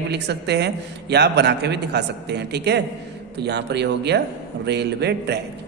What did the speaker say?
भी लिख सकते हैं या आप बना के भी दिखा सकते हैं, ठीक है। तो यहाँ पर ये हो गया रेलवे ट्रैक।